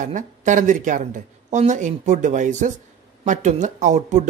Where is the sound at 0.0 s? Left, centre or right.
Right.